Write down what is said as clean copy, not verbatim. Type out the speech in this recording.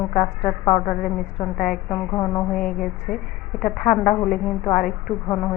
Custard পাউডারের মিশ্রণটা একদম ঘন হয়ে গেছে। এটা ঠান্ডা হলে কিন্তু আরেকটু ঘন হয়ে।